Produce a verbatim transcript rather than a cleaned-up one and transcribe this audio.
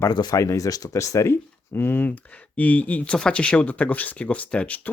Bardzo fajnej zresztą też serii. Mm, I, I cofacie się do tego wszystkiego wstecz. Tu.